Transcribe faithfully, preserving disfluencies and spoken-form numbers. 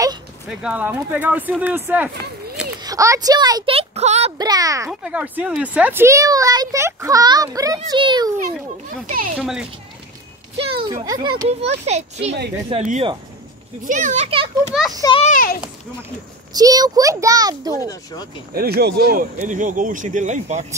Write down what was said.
Pegar lá, vamos pegar o ursinho do Youssef. Ô, tio, aí tem cobra. Vamos pegar o ursinho do Youssef? Tio, aí tem cobra, tio. Filma, filma ali. Tio, eu quero com você, tio. Desce ali, ó. Tio, eu quero com você. Filma aqui. Tio, cuidado. Ele jogou, ele jogou o ursinho dele lá embaixo.